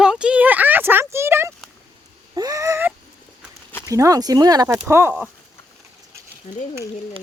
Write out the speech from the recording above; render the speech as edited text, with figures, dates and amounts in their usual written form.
สองจีเฮ้ย อ้า สามจีดำ พี่น้องสิเมือละผัดพ้อ อันนี้เฮ้ย เห็นเลย